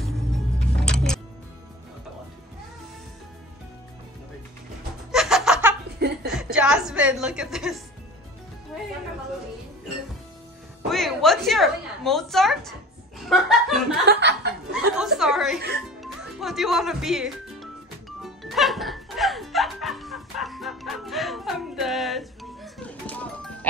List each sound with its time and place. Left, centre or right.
0.7 s music: centre
5.1 s laughter: centre
6.2 s a woman's voice: centre
10.9 s a woman's voice: centre
13.2 s laughter: centre
14.0 s speech: right
14.7 s chuckle: centre
16.0 s music: centre